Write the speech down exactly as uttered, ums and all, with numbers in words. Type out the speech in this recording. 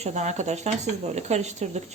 Arkadaşlar, siz böyle karıştırdıkça.